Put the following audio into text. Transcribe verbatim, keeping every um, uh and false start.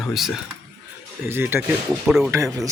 হয়েছে। এই যে এটাকে উপরে উঠে ফেলছে।